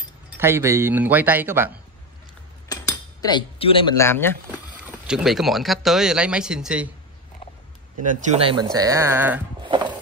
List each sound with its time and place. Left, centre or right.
0.4 s speech: centre
2.7 s speech: centre
4.8 s speech: centre
8.0 s speech: right; by 9.4 s centre
9.6 s a sound: centre